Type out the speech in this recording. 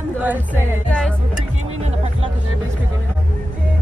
Guys, we're pre-gaming in the parking lot because everybody's pre-gaming.